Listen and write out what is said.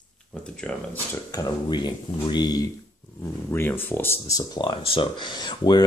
with the Germans to kind of reinforce the supply. So where